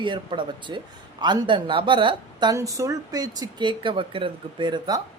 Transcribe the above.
ஏற்பட வச்சு அந்த நபரை தன் சொல் பேச்சு கேட்க வைக்கிறதுக்கு பேரு தான்.